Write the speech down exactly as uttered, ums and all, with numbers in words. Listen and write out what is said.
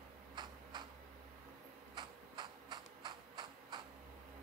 (no speech)